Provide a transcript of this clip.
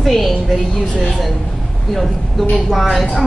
Thing that he uses, and you know, the little lines. I'm